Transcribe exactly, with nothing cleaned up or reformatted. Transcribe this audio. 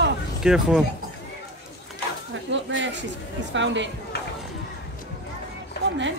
Careful. Right, look there, she's, he's found it. Come on then.